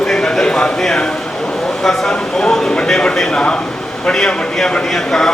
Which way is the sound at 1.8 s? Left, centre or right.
Centre.